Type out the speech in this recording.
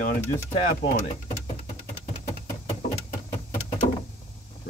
On it, just tap on it.